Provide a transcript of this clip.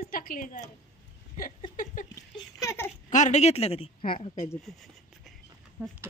टाकले. कार्ड घेतलं कधी? हा, पाहिजे ते. मस्त.